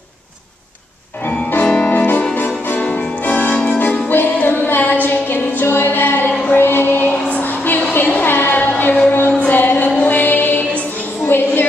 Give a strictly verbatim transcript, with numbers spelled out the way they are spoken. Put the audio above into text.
With the magic and joy that it brings, you can have your own set of wings. With your